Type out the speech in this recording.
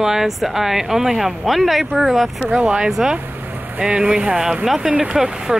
Realized I only have one diaper left for Elyza, and we have nothing to cook for